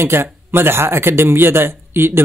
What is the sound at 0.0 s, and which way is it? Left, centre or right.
Speech, right.